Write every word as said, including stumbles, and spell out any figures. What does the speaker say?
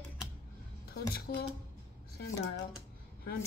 Toedscool, Sandile, Houndoom.